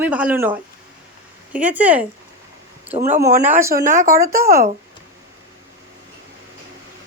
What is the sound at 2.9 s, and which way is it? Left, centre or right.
Speech, right.